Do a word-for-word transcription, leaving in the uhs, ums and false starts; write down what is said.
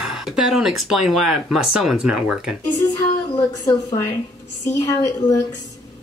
But that don't explain why my sewing's not working. This is how it looks so far. See how it looks?